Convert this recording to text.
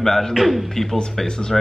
Imagine the people's faces right